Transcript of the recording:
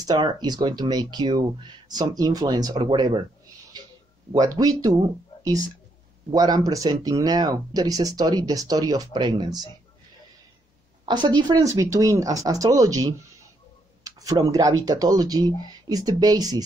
Star is going to make you some influence or whatever. What we do is what I'm presenting now. There is a study, the study of pregnancy. As a difference between astrology from gravitatology is the basis.